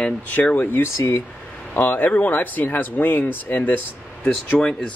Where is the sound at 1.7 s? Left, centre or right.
Left.